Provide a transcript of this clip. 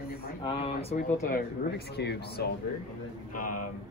So we built a Rubik's Cube solver.